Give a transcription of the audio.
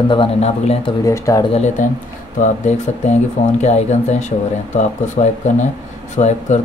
दबाना ना भूलें। तो वीडियो स्टार्ट कर लेते हैं। तो आप देख सकते हैं कि फ़ोन के आइकन्स हैं, शो हो रहे हैं, तो आपको स्वाइप करना है। स्वाइप कर।